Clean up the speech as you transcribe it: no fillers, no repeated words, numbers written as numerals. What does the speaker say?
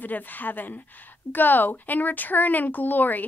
Of heaven. Go and return in glory.